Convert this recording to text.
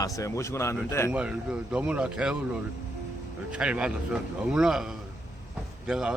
나왔어요. 모시고 나왔는데 정말 너무나 대우를 잘 받아서 너무나 내가.